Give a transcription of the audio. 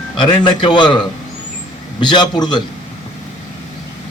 ಅರಣ್ಯಕವ ಬಿಜಾಪುರದಲ್ಲಿ.